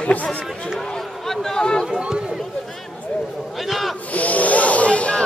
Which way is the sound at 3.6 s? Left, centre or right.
Centre.